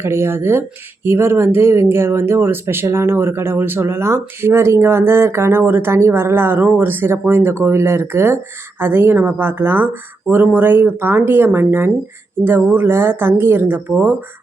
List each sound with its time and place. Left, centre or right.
0.0 s speech: right